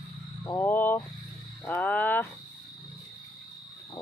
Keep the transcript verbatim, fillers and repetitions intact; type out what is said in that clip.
Oh. Ah.